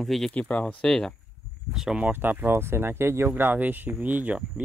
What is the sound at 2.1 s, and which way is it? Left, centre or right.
Speech, right.